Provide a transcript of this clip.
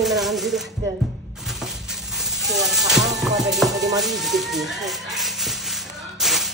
أنا غنزيد واحد شي ورقة أخرى، هذه ما غاديش تقد لي.